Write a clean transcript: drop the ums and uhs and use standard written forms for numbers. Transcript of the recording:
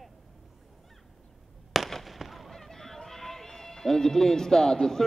And it's a clean start. The